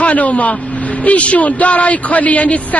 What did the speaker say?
خانوما ایشون دارای کلی یعنی.